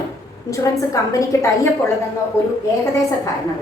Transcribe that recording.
Insurance കമ്പനിക്ക് type ഉള്ളതെന്ന് ഒരു ഏകദേശ ധാരണ.